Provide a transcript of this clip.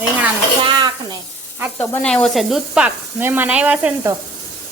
રીંગણાનું શાક ને આજ તો બનાવ્યો છે દૂધ પાક, મહેમાન આવ્યા છે ને તો.